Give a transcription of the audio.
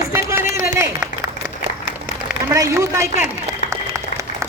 Assistant manager അല്ലേ നമ്മുടെ youth icon?